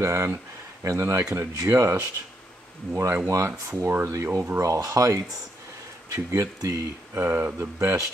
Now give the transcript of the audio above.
On, and then I can adjust what I want for the overall height to get the best.